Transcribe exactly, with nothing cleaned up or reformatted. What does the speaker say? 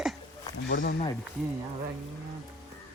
ഇവിടുന്ന് ഒന്ന് അടിച്ച് ഞാൻ അതങ്ങനെ.